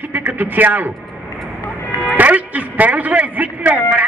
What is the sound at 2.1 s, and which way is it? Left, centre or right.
A man's voice, right.